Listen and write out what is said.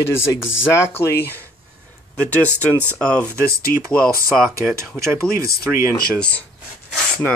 It is exactly the distance of this Deepwell socket, which I believe is 3 inches. Not